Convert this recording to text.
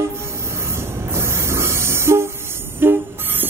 (no speech)